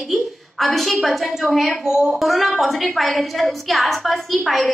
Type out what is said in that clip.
अभिषेक बच्चन जो है वो कोरोना पॉजिटिव पाए गए थे, शायद उसके आसपास ही पाए गए।